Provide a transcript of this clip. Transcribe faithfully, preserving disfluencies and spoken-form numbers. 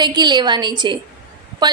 શેકી લેવાની છે.